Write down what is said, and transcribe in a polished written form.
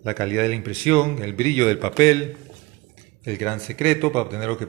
La calidad de la impresión, el brillo del papel, el gran secreto para obtener lo que